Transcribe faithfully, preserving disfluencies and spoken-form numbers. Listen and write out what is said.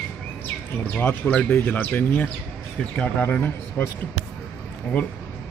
और रात को लाइटें जलाते नहीं है, इसके क्या कारण है स्पष्ट। और।